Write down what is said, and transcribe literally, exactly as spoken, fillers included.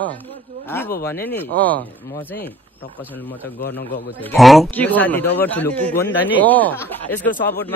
के भयो भने नि, म चाहिँ टक्कसँग म चाहिँ गर्न गएको थिएँ। के साथी डबर ठुलो कुक हो नि त नि, यसको सपोर्टमा।